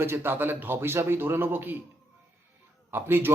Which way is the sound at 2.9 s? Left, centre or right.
Right.